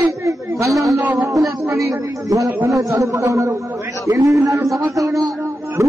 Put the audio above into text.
కళ్ళల్లో వత్తులేసుకొని ఇవాళ పిల్లలు చదువుకుంటా ఉన్నారు. 8.5 సంవత్సరాలుగా.